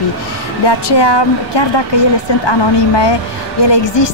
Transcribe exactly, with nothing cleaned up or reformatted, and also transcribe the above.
De aceea, chiar dacă ele sunt anonime, ele există.